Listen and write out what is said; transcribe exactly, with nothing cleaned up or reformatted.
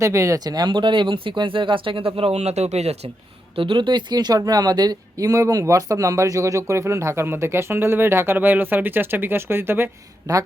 পেয়ে যাচ্ছেন। এম্ব্রয়ডারি এবং সিকোয়েন্সের কাজটা কিন্তু আপনারা ওড়নাতেও পেয়ে যাচ্ছেন। তো দ্রুত স্ক্রিনশট মেরে আমাদের ইমো এবং হোয়াটসঅ্যাপ নাম্বারে যোগাযোগ করে ফেলুন। ঢাকার মধ্যে cash on delivery, ঢাকার বাইরে সার্ভিস চার্জটা বিকাশ করে দিতে হবে। ঢাকা।